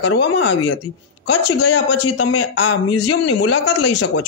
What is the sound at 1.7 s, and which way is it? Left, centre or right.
Speech, left.